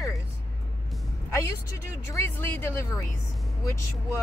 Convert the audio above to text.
I used to do Drizly deliveries, which